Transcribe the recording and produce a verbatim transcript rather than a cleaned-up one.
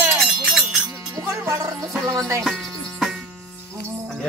புகழ் வளரும்னு சொல்ல வந்தேன்.